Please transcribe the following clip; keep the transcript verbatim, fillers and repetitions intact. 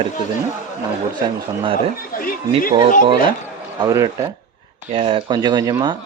இருக்குதுன்னு நம்ம குருசாமி சொன்னார். இனி போக போக அவர்கிட்ட கொஞ்சம் கொஞ்சமாக.